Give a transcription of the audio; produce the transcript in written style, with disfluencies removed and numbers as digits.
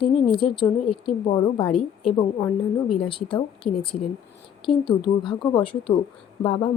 তিনি নিজের জন্য একটি বড় বাড়ি এবং অন্যান্য বিলাসিতাও কিনেছিলেন। কিন্তু দুর্ভাগ্যবশত বাবা।